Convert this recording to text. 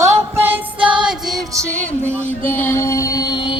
Хлопець до дівчини йде.